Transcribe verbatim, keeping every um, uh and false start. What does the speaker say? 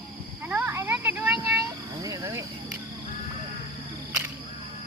ฮัลโหลไอ้นั่นจะด้วยไง ทางนี้ทางนี้